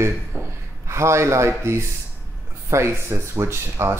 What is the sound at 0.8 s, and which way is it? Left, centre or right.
Speech, right.